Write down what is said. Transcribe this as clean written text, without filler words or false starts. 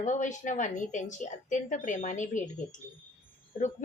वैष्णवांनी त्यांची अत्यंत प्रेमाने भेट घेतली.